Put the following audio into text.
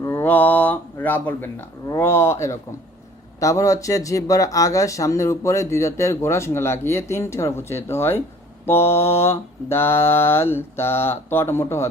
র, রা বলবেন না, র এরকম। তারপর হচ্ছে জিহ্বার আগা সামনের উপরে দুই দাঁতের গোড়ার সঙ্গে লাগিয়ে তিনটি হরফ উচ্চারিত হয়, ত, দাল, তা। তটা মোটো হবে।